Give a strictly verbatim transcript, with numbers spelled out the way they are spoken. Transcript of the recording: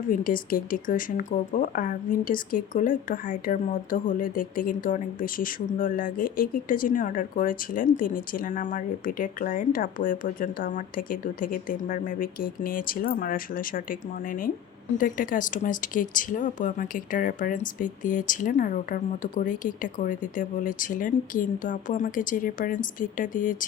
Vintage cake decoration করব। আর vintage কেকগুলো একটু হাইটের মধ্যে হলে দেখতে কিন্তু অনেক বেশি সুন্দর লাগে। এই কেকটা যিনি অর্ডার করেছিলেন তিনি ছিলেন আমার রিপিটেড ক্লায়েন্ট। আপু এ পর্যন্ত আমার থেকে দু থেকে তিনবার মেবি কেক নিয়েছিল, আমার আসলে সঠিক মনে নেই। কিন্তু একটা কাস্টমাইজড কেক ছিল। আপু আমাকে একটা রেফারেন্স পিক দিয়েছিলেন আর ওটার মতো করেই কেকটা করে দিতে বলেছিলেন। কিন্তু আপু আমাকে যে রেফারেন্স পিকটা দিয়েছে।